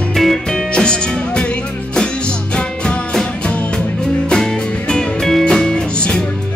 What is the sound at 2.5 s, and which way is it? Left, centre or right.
Music, centre.